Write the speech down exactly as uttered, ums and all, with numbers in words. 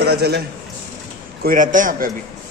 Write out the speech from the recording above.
पता चले कोई रहता है यहाँ पे अभी।